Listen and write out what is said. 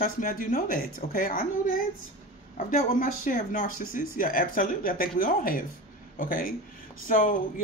Trust me, I do know that, okay? I know that. I've dealt with my share of narcissists. Yeah, absolutely. I think we all have, okay? So,